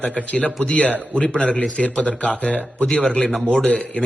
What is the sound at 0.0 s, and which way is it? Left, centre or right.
A man's voice, left.